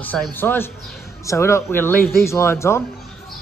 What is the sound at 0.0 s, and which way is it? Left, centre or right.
Speech, centre.